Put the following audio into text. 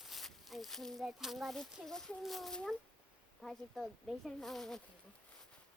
아니, 근데 장가리 치고 심으면 다시 또 매실 나오면 되고.